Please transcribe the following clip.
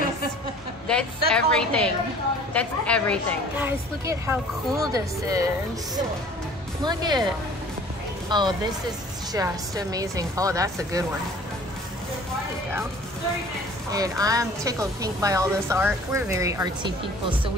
That's everything. That's everything. Guys, look at how cool this is. Look at it. Oh, this is just amazing. Oh, that's a good one. There you go. And I'm tickled pink by all this art. We're very artsy people, so